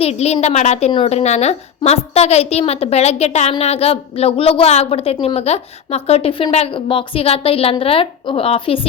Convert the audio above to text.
ಇಡ್ಲಿಯಿಂದ ಮಾಡಾತೀನಿ ನೋಡ್ರಿ ನಾನು. ಮಸ್ತಾಗೈತಿ. ಮತ್ತು ಬೆಳಗ್ಗೆ ಟೈಮ್ನಾಗ ಲಘು ಲಘು ಆಗ್ಬಿಡ್ತೈತಿ ನಿಮಗೆ. ಮಕ್ಕಳು ಟಿಫಿನ್ ಬ್ಯಾಗ್ ಬಾಕ್ಸಿಗಾತ, ಇಲ್ಲಾಂದ್ರೆ ಆಫೀಸಿಗೆ.